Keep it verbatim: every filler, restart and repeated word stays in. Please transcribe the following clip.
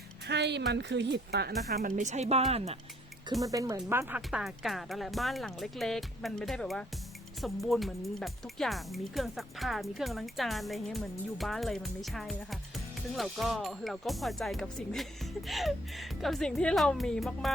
ให้มันคือ hytta นะคะ มันไม่ใช่บ้านอะคือมันเป็นเหมือนบ้านพักตากอากาศอะไรบ้านหลังเล็ก ๆ มันไม่ได้แบบว่าสมบูรณ์เหมือนแบบทุกอย่างมีเครื่องซักผ้ามีเครื่องล้างจานอะไรเงี้ยเหมือนอยู่บ้านเลยมันไม่ใช่นะคะ ซึ่งเราก็เราก็พอใจกับสิ่งที่ กับสิ่งที่เรามีมากๆ